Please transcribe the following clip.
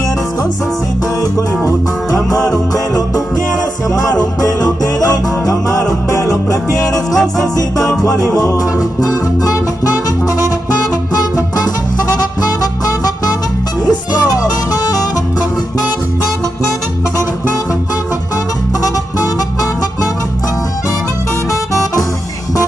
Con salsita y con limón. Camarón pelo tú quieres, camarón pelo te doy. Camarón pelo prefieres con salsita y con limón. ¡Listo!